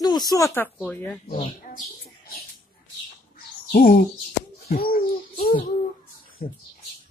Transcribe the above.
Ну, что такое? Угу.